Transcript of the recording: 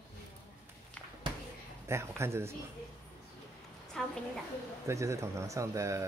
等下我看这是什么？超冰的。这就是彤彤送的。